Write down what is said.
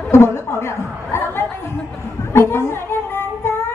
เหมือนหรือเปล่าเนี่ย ไม่ใช่เหมือนอย่างนั้นจ้า